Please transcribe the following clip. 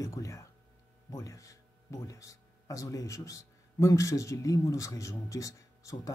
Mergulhar. Bolhas, bolhas, azulejos, manchas de limo nos rejuntes, soltar.